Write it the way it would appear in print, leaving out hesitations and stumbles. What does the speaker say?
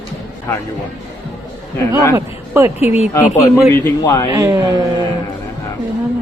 ถ่ายอยู่อะเนี่ย ก็แบบเปิดทีวี เออเปิด ในที่มืด ทีวีทิ้งไว้ เออ นะครับ เออน่า